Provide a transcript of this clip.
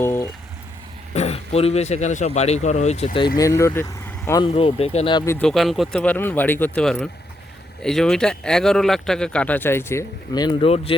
পরিবেশ, এখানে সব বাড়িঘর হয়েছে। তো এই মেন রোডে, অন রোড, এখানে আপনি দোকান করতে পারবেন, বাড়ি করতে পারবেন। এই জমিটা 11 লাখ টাকা কাটা চাইছে। মেন রোড যে।